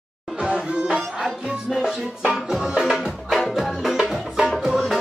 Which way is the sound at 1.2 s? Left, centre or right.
Centre.